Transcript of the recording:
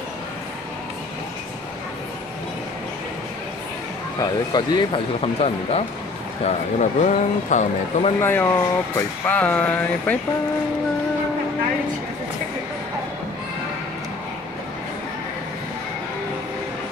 자, 여기까지 봐주셔서 감사합니다. 자, 여러분 다음에 또 만나요. 빠이빠이 빠이빠이.